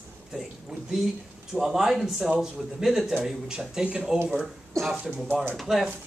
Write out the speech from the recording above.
thing would be to ally themselves with the military, which had taken over after Mubarak left.